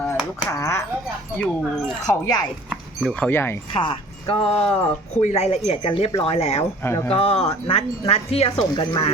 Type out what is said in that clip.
ลูกค้าอยู่เขาใหญ่ อยู่เขาใหญ่ ค่ะ ก็คุยรายละเอียดกันเรียบร้อยแล้ว อ่าฮะ แล้วก็นัดที่จะส่งกันมา